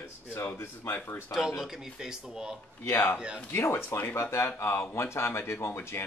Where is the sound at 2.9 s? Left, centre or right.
Left.